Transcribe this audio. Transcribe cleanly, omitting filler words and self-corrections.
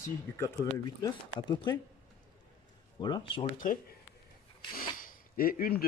Ici, du 88,9 à peu près. Voilà, sur le trait. Et une de